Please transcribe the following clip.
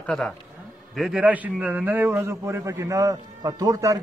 ده. دې راشي نن ورځو پورې پکې نه په تور تار.